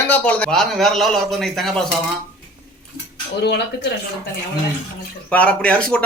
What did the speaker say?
தேங்காய் பால் பாருங்க, வேற லெவலில் வரப்போகுது இன்னைக்கு தேங்காய் பால் சாதம். ஒரு உலக்குக்கு ரெண்டு உலக்கு தண்ணி, அவ்வளவுதான் கணக்கு. இப்போ அரைப்படி அரிசி போட்டோம்.